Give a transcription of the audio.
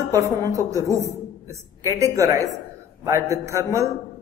The performance of the roof is categorized by the thermal